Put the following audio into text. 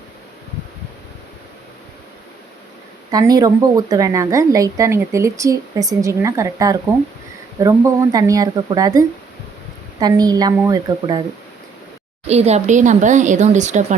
தண்ணி ரொம்ப ஊற்ற வேணாங்க, லைட்டாக நீங்கள் தெளித்து பிசைஞ்சிங்கன்னா கரெக்டாக இருக்கும். ரொம்பவும் தண்ணியாக இருக்கக்கூடாது, தண்ணி இல்லாமவும் இருக்கக்கூடாது. இது அப்படியே நம்ம எதுவும் டிஸ்டர்ப்.